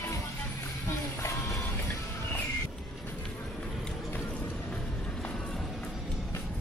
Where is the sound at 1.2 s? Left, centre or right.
Left.